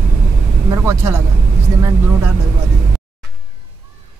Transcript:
मेरे को अच्छा लगा, इसलिए मैंने दोनों टायर डलवा दिए।